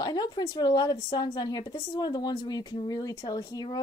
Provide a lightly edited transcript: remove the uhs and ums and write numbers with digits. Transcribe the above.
I know Prince wrote a lot of the songs on here, but this is one of the ones where you can really tell he wrote.